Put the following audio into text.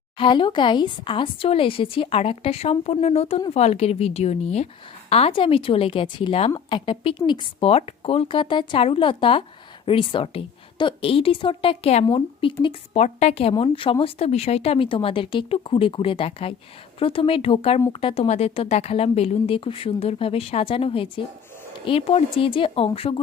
Hello guys, আজ চলে এসেছি আর একটা সম্পূর্ণ নতুন ভ্লগের ভিডিও নিয়ে। আজ আমি চলে গেছিলাম একটা পিকনিক স্পট কলকাতার চারুলতা রিসর্টে। তো এই রিসর্টটা কেমন, পিকনিক স্পটটা কেমন, সমস্ত বিষয়টা আমি তোমাদেরকে একটু ঘুরে ঘুরে দেখাই। প্রথমে ঢোকার মুখটা তোমাদের তো দেখালাম, বেলুন দিয়ে খুব সুন্দরভাবে সাজানো হয়েছে। এরপর যে যে অংশগুলো